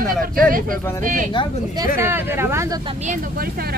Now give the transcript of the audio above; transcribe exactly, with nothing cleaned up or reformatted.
A la Cheli, pero cuando le dicen algo, ni Usted está grabando también, don Boris está grabando.